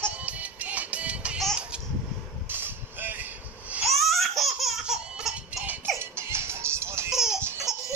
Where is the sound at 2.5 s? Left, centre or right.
Right.